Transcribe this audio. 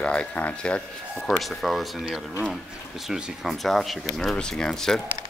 Eye contact. Of course, the fella's in the other room. As soon as he comes out, she'll get nervous again. Sit.